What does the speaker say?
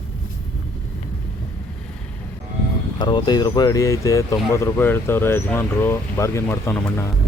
65 ರೂಪಾಯಿ ಅಡಿ ಐತೆ, 90 ರೂಪಾಯಿ ಹೇಳ್ತವ್ರೆ ಯಜಮಾನ್ರು. ಬಾರ್ಗಿನ್ ಮಾಡ್ತಾವ ನಮ್ಮಣ್ಣ.